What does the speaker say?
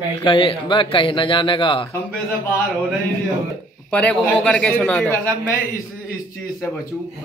कहीं मैं कहीं ना जाने का, खंबे से बाहर होना ही नहीं। परे को मुंह करके सुना दो। कसम मैं इस चीज से बचूं।